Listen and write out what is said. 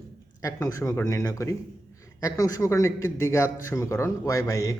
এক নং সমীকরণ নির্ণয় করি। এক নং সমীকরণ একটি দ্বিঘাত সমীকরণ, Y by x.